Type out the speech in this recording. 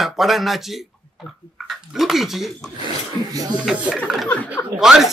படம் என்னாச்சு? ஊத்திச்சு. வாரிசு.